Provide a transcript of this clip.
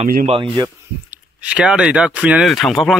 बामिजों बाङिजोब सिखाया आदै दा खुइनानै ओरै थांफाफ्लां।